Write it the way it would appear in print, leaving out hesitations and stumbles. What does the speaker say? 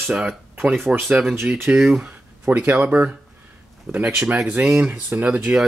24/7 G2 40 caliber with an extra magazine. It's another GI.